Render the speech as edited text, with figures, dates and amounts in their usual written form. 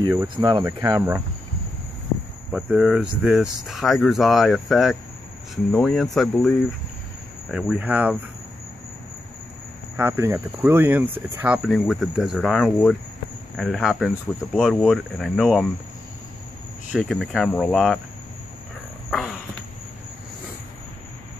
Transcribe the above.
It's not on the camera, but there's this tiger's eye effect, chatoyance, I believe, and we have happening at the Quillionz. It's happening with the desert ironwood, and it happens with the bloodwood. And I know I'm shaking the camera a lot.